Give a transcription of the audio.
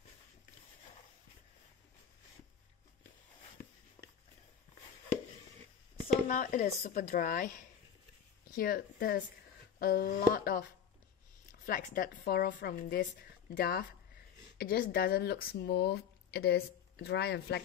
So now it is super dry. Here there's a lot of flecks that fall off from this dove. It just doesn't look smooth. It is dry and flaky.